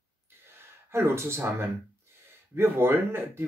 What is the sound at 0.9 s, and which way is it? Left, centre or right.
Speech, right.